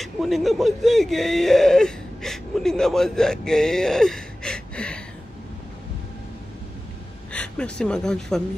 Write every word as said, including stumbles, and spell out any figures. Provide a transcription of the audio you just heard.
Moninga mwasi akeye, moninga mwasi akeye. Merci ma grande famille.